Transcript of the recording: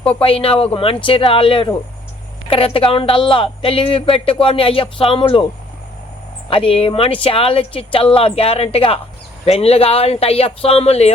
పైన ఒక మనిషి రాలేరు. జాగ్రత్తగా ఉండాలా, తెలివి పెట్టుకొని అయ్యప్ప స్వాములు. అది మనిషి ఆలోచించల్లా గ్యారంటీగా. పెళ్ళి కావాలంటే అయ్యప్ప స్వాములు.